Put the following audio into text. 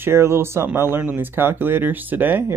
Share a little something I learned on these calculators today.